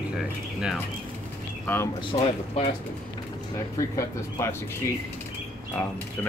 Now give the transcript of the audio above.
Okay, now, I still have the plastic. And I pre-cut this plastic sheet to